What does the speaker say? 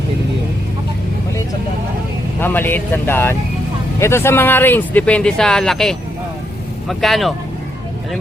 Maliit, 100 lang. Ah, maliit, 100. Ito sa mga range, depende sa laki. Magkano?